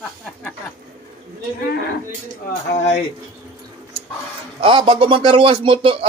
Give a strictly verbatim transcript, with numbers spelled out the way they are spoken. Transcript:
Hi. Ah, bago man karuwas mo to.